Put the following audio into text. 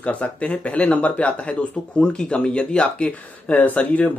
कर सकते हैं। पहले नंबर पे आता है दोस्तों खून की कमी। यदि आपके शरीर में